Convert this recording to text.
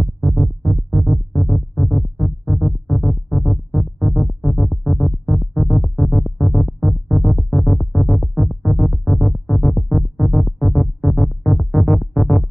(no speech)